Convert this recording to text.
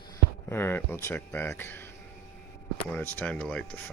Alright, we'll check back when it's time to light the fire.